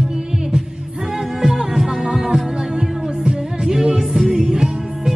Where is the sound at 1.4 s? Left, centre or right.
Centre.